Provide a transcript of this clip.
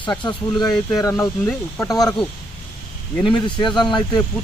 సక్సెస్ఫుల్గా అయితే రన్ అవుతుంది. ఇప్పటి వరకు 8 సీజన్లు అయితే పూర్తి.